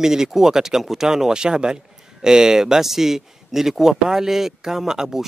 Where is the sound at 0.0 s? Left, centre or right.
Centre.